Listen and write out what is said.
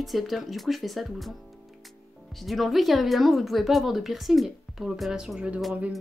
Septum. Du coup, je fais ça tout le temps. J'ai dû l'enlever car évidemment, vous ne pouvez pas avoir de piercing pour l'opération. Je vais devoir enlever.